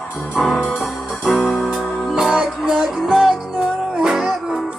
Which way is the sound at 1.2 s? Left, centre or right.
Centre.